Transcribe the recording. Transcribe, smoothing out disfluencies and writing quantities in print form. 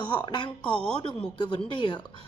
Họ đang có được một cái vấn đề.